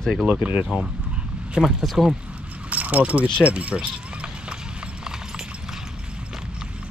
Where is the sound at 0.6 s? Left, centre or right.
Centre.